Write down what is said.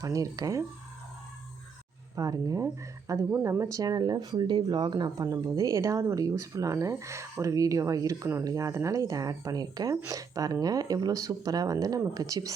பண்ணியிருக்கேன் பாருங்கள். அதுவும் நம்ம சேனலில் full day vlog நான் பண்ணும்போது ஏதாவது ஒரு யூஸ்ஃபுல்லான ஒரு வீடியோவாக இருக்கணும் இல்லையா, அதனால் இதை ஆட் பண்ணியிருக்கேன். பாருங்கள் எவ்வளோ சூப்பராக வந்து நமக்கு சிப்ஸ்.